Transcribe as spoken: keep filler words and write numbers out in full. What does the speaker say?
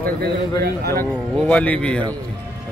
अच्छा, वो वो वाली भी है आपकी।